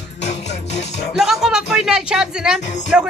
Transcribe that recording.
Loko ko va foyini ya Chaps ne loko.